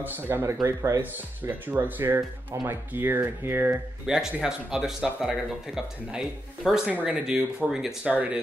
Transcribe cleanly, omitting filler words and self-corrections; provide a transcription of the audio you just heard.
I got them at a great price. So we got two rugs here, all my gear in here. We actually have some other stuff that I gotta go pick up tonight. First thing we're gonna do before we can get started is